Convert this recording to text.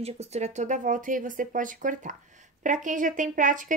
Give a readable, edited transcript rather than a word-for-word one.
Gente costura toda a volta e aí você pode cortar. Pra quem já tem prática,